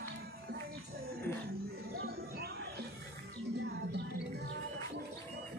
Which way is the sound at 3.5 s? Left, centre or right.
Right.